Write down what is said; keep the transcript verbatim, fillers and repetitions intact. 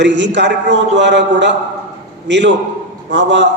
మరి ఈ కార్యక్రమం ద్వారా కూడా మీలో మా.